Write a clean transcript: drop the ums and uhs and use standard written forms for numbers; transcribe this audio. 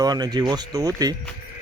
અને જે વસ્તુ હતી.